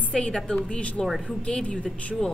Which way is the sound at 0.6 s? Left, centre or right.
Left.